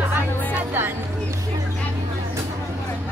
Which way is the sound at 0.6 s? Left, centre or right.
Right.